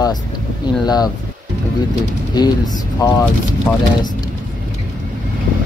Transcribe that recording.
In love with hills, falls, forest.